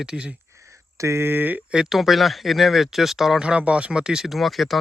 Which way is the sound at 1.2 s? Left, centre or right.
Right.